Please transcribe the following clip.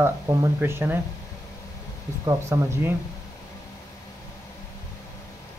Common question है, इसको आप समझिए।